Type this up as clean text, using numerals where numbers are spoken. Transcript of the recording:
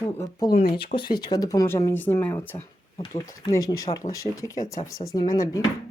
Полуничку. Свічка допоможе мені, зніме оце. Отут нижній шар лише тільки, оце все зніме на бік.